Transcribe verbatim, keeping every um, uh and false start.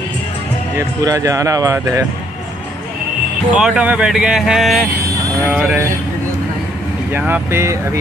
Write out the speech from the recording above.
ये पूरा जहानाबाद है। ऑटो में बैठ गए हैं और यहाँ पे अभी।